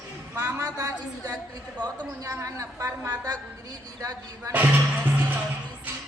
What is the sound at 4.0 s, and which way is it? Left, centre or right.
Speech, right.